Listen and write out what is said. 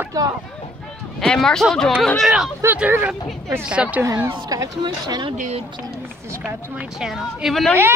And Marcel joins. Sub to him. Subscribe to my channel, dude. Please subscribe to my channel. Even though he's